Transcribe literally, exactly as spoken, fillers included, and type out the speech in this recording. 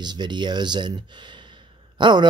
Videos, and I don't know.